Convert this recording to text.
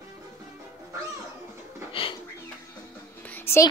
Say.